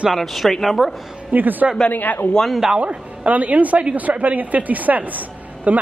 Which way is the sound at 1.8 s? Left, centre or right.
Left.